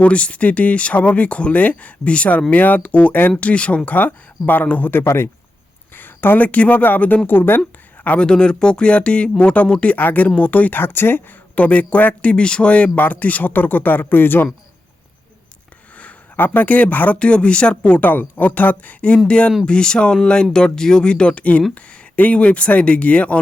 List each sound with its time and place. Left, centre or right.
0.0 s speech: left
3.8 s speech: left
5.9 s a woman's voice: left
8.2 s speech: centre
9.9 s speech: left
11.5 s speech: left
16.0 s a sound: left
16.4 s speech: left
17.2 s speech: left
18.0 s speech: left